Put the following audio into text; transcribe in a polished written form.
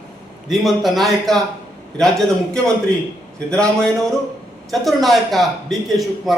ಧೀಮಂತ ನಾಯಕ ರಾಜ್ಯದ ಮುಖ್ಯಮಂತ್ರಿ ಸಿದ್ದರಾಮಯ್ಯನವರು, ಚತುರ ನಾಯಕ DK Shivakumar.